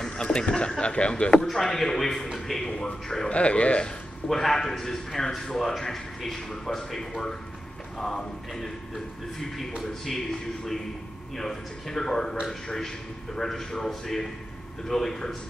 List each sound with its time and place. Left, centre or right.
0.0 s speech: centre
1.5 s a man's voice: centre
3.3 s speech: left
4.3 s a man's voice: centre